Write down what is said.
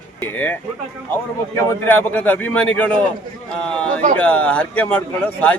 ಅವರು ಮುಖ್ಯಮಂತ್ರಿ ಆಗ್ಬೇಕಂತ ಅಭಿಮಾನಿಗಳು ಈಗ ಹರಕೆ ಮಾಡ್ಕೊಳ್ಳೋ ಸಹಜ.